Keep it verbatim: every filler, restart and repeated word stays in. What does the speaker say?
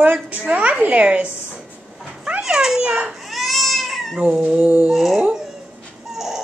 World Travelers. Hi, Anya. No.